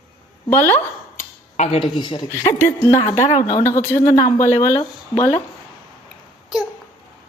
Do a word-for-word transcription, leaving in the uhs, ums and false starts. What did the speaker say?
বলো। আগে এটা কিসে, এটা কিসে? না দাঁড়াও না, ওনা কত সুন্দর নাম বলে, বলো বলো।